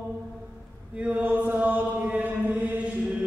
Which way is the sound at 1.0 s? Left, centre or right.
Centre.